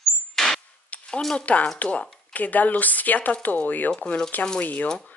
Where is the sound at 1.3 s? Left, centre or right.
Left.